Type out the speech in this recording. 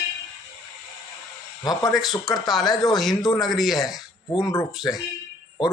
वहाँ पर एक शुक्रताल है जो हिंदू नगरी है पूर्ण रूप से, और।